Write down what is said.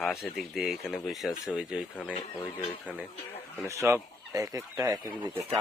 হাঁস এদিক দিয়ে এখানে বসে আছে, ওই যে ওইখানে, ওই যে ওইখানে, মানে সব এক একটা এক এক দিকে।